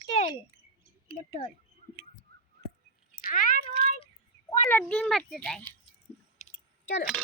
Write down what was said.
তেল বোতল আর ওই কলার ডিম ভাজতে যায়। চলো।